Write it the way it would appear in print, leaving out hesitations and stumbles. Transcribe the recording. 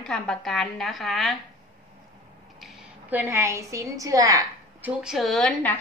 ค้ำประกันนะคะ เพิ่นให้สินเชื่อฉุกเฉินนะ